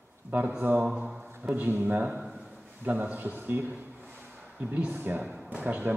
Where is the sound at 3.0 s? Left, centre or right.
Right.